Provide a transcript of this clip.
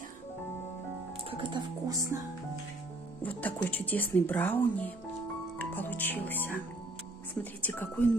Как это вкусно! Вот такой чудесный брауни получился. Смотрите, какой он.